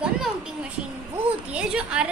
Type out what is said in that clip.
Gun mounting machine वो होती है जो